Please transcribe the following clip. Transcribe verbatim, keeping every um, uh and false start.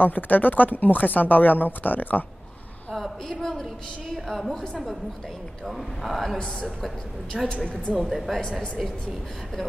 კონფლიქტები და ვთქვათ, მოხეს ამბავი არ მომხდარიყო? პირველ რიგში მოხეს ამბავი მოხდა იმიტომ, ანუ ეს ვთქვათ, ჯაჭვი გრძელდება, ეს არის ერთი, ანუ.